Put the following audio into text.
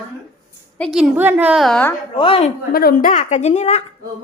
ได้กลิ่นเพื่อนเธอเหรอ โอ้ย มาดมดากกันอยู่นี่ละ